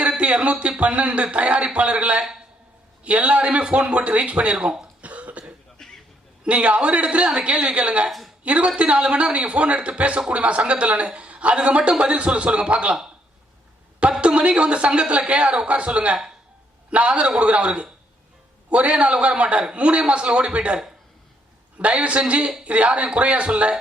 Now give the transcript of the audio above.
1212 தயாரிப்பாளர்களை எல்லாருமே ஃபோன் போட்டு ரீச் பண்ணியிருக்கோம். நீங்கள் அவரிடத்துல அந்த கேள்வி கேளுங்க. 24 மணி நேரம் நீங்கள் ஃபோன் எடுத்து பேசக்கூடியமா சங்கத்தில்னு அதுக்கு மட்டும் பதில் சொல்லுங்க பார்க்கலாம். 10 மணிக்கு வந்து சங்கத்தில் கேஆர் உட்கார சொல்லுங்க, நான் ஆதரவு கொடுக்குறேன் அவருக்கு. ஒரே நாள் உட்கார மாட்டார், 3 மாசத்துல ஓடி போயிட்டார். தயவு செஞ்சு இது யாரையும் குறையா சொல்ல.